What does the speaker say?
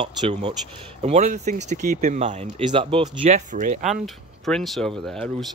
Not too much. And one of the things to keep in mind is that both Jeffrey and Prince over there, who's